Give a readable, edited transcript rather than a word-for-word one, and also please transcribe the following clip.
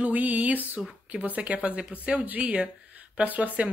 Diluir isso que você quer fazer pro seu dia, pra sua semana.